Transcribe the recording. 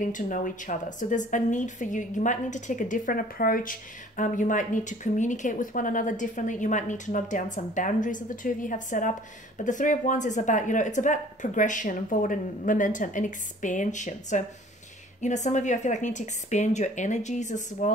To know each other. So there's a need for you. You might need to take a different approach. You might need to communicate with one another differently. You might need to knock down some boundaries that the two of you have set up. But the Three of Wands is about, you know, it's about progression and forward and momentum and expansion. So, you know, some of you, I feel like, need to expand your energies as well.